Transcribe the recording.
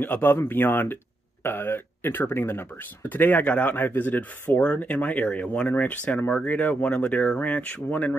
Above and beyond interpreting the numbers. But today I got out and I visited four in my area, one in Rancho Santa Margarita, one in Ladera Ranch, one in